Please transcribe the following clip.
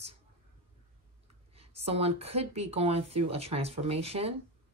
Someone could be going through a transformation.